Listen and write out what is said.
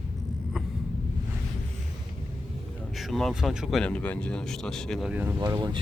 Yani şunlar falan çok önemli bence yani şu tarz şeyler yani arabanın.